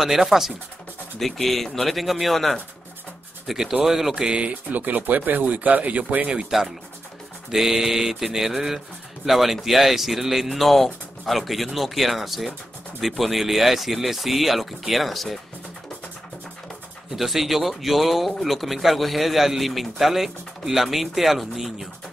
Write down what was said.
Manera fácil, de que no le tengan miedo a nada, de que todo lo que lo puede perjudicar, ellos pueden evitarlo, de tener la valentía de decirle no a lo que ellos no quieran hacer, disponibilidad de decirle sí a lo que quieran hacer. Entonces yo lo que me encargo es de alimentarle la mente a los niños.